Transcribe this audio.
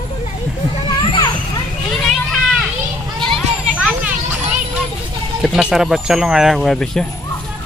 कितना सारा बच्चा लोग आया हुआ है देखिए।